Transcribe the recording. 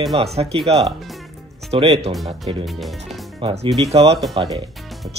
まあ先がストレートになってるんで、まあ、指皮とかで。